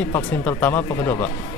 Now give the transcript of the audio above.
Vaksin pertama apa kedua, Pak?